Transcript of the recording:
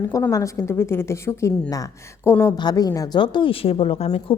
কোনো মানুষ কিন্তু পৃথিবীতে সুখী না, কোনোভাবেই না, যতই সে বলুক আমি খুব।